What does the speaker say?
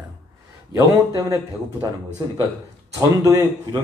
영혼 때문에 배고프다는 것은, 그러니까 전도의 구령.